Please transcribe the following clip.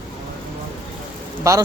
12।